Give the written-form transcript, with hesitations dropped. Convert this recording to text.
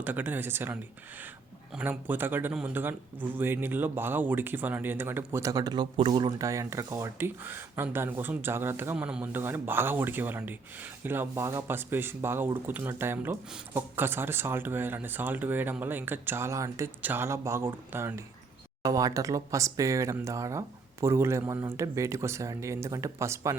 పూతగడ్డను వేసేసేయాలండి. మనం పూతగడ్డను ముందుగా వేడి నీళ్ళలో బాగా ఉడికివ్వాలండి. ఎందుకంటే పూతగడ్డలో పురుగులు ఉంటాయి అంటారు కాబట్టి మనం దానికోసం జాగ్రత్తగా మనం ముందుగానే బాగా ఉడికివ్వాలండి. ఇలా బాగా పసుపు వేసి బాగా ఉడుకుతున్న టైంలో ఒక్కసారి సాల్ట్ వేయాలండి. సాల్ట్ వేయడం వల్ల ఇంకా చాలా అంటే చాలా బాగా ఉడుకుతాయండి. వాటర్లో పసుపు వేయడం ద్వారా పురుగులు ఏమన్నా ఉంటే బయటికి వస్తాయండి. ఎందుకంటే పసుపు.